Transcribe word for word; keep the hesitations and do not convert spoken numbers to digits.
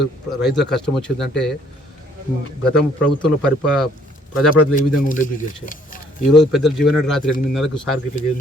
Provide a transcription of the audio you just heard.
రైతుల కష్టం వచ్చిందంటే గతం ప్రభుత్వంలో పరిపా ప్రజాప్రతినిధులు ఏ విధంగా ఉండేది మీకు తెలిసేది. ఈరోజు పెద్దలు జీవన రాత్రి ఎనిమిదిన్నరకు సార్కి ఇట్లా.